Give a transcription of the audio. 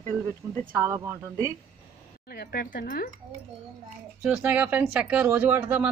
పిల్లలు పెట్టుకుంటే చాలా బాగుంటుంది. పెడతాను. చూస్తున్నాగా ఫ్రెండ్స్, చక్కగా రోజు వాటర్తో.